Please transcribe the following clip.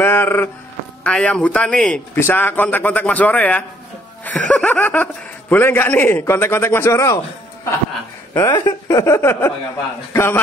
Ayam hutan nih, bisa kontak-kontak Mas Woro ya. Boleh nggak nih kontak-kontak Mas Woro? Hah? Gampang.